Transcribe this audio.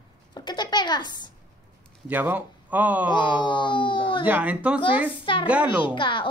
¿Por qué te pegas? Ya vamos. Oh, ya, entonces, Costa Galo. Rica.